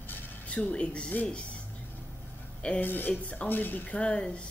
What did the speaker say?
to exist. And it's only because